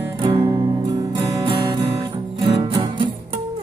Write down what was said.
(no speech)